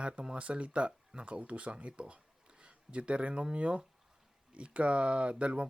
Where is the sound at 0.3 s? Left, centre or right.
Right.